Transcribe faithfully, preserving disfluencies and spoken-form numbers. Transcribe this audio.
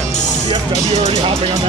C F W already hopping on that.